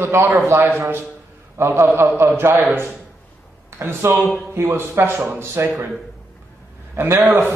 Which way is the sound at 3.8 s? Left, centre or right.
Right.